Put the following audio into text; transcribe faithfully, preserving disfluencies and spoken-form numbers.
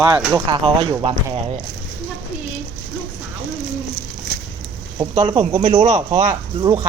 ว่าลูกค้าเขาก็อยู่บางแคพี่ โทษทีลูกสาวลืม ผมตอนแรกผมก็ไม่รู้หรอกเพราะว่าลูกค้า